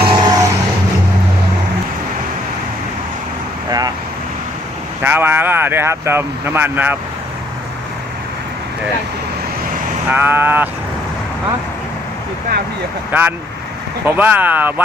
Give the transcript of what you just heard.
นะฮะ เช้ามาก็เนี่ยครับเติมน้ำมันนะครับ อ่า ฮะ ติดหน้าพี่อะ การ ผมว่า